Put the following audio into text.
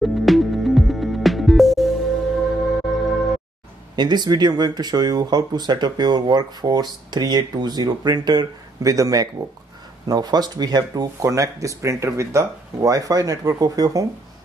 In this video, I'm going to show you how to set up your Workforce 3820 printer with a MacBook. Now first we have to connect this printer with the Wi-Fi network of your home.